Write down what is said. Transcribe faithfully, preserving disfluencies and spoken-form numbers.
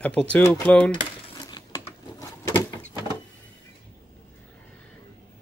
Apple two clone.